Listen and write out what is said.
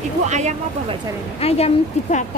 Ibu ayam apa Mbak jarene? Ayam dibakar.